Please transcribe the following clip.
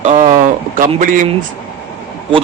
കമ്പിളിയും.